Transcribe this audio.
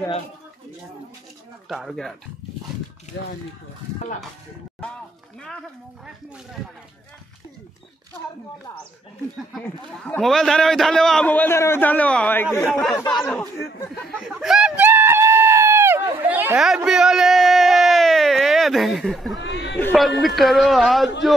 Target. Mobile धरे हुई धर लेवा, मोबाइल धरे हुई धर लेवा। हैप्पी होली। बंद करो हाथ।